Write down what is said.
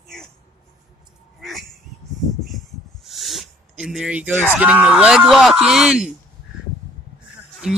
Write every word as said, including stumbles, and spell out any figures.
And there he goes, getting the leg lock in. And